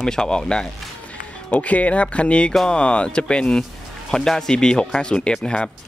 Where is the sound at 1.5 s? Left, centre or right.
Left.